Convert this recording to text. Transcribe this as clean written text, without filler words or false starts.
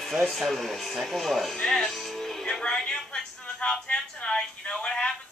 First time in the second one. This, if Brian Newton places in the top 10 tonight, you know what happens.